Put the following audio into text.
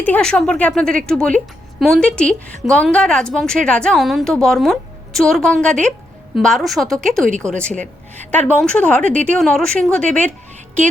ইতিহাস সম্পর্কে আপনাদের একটু বলি। মন্দিরটি গঙ্গা রাজবংশের রাজা অনন্ত বর্মন চোড়গঙ্গা দেব 12 শতকে তৈরি করেছিলেন। তার বংশধর দ্বিতীয় নরসিংহ দেবের।